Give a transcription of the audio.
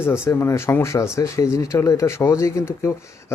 আছে, মানে সমস্যা আছে। সেই জিনিসটা হলো এটা সহজেই কিন্তু কেউ